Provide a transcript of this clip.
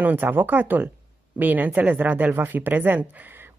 Anunță avocatul. Bineînțeles, Radel va fi prezent.